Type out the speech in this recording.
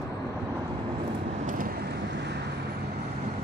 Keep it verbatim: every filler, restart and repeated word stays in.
(no speech)